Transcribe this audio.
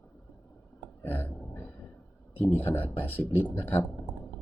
ที่มีขนาด 80 ลิตรนะครับ